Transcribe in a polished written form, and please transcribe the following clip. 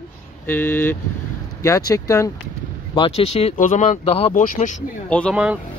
Gerçekten Bahçeşehir o zaman daha boşmuş. O zaman.